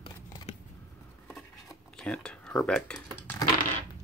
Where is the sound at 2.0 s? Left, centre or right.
Centre.